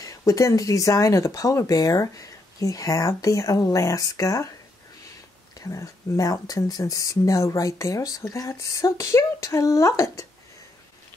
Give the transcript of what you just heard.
Within the design of the polar bear, you have the Alaska kind of mountains and snow right there. So that's so cute. I love it.